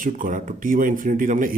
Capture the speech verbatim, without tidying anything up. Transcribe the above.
কৰা, তো টি by infinity তাৰমানে।